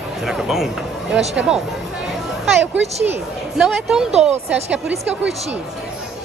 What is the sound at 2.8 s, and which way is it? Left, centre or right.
Speech, right.